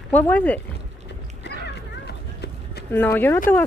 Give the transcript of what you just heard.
What was it? No, yo no te voy a